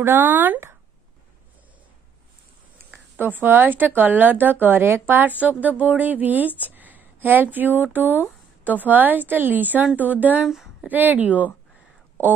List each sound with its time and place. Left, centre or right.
0.0 s a woman's voice: right
3.2 s a woman's voice: right
10.4 s a sound: centre
10.9 s speech: right